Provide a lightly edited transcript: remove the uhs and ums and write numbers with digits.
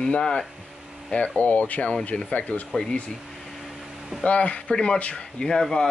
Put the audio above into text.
Not at all challenging. In fact, it was quite easy. Pretty much, you have